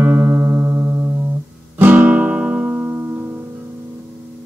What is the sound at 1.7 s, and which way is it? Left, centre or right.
Music, right.